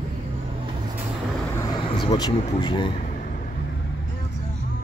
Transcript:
Zobaczymy później.